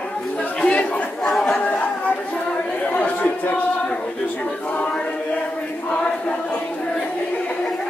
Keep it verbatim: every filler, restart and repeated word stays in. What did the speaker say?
Yeah, must be a Texas girl.